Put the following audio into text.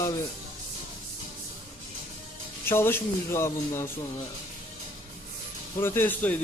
Abi. Çalışmıyoruz abi bundan sonra. Protesto ediyoruz.